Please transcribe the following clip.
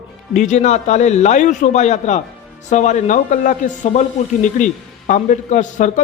ડીજેના તાલે લાઈવ શોભાયાત્રા સવારે 9 કલાકે સબલપુરથી નીકળી આંબેડકર સર્કલ.